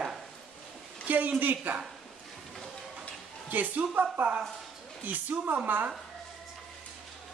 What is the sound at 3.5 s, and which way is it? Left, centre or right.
Speech, right.